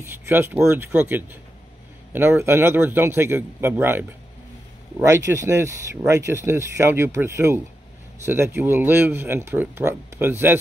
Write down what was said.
Just words crooked. In other words, don't take a bribe. Righteousness, righteousness shall you pursue, so that you will live and possess.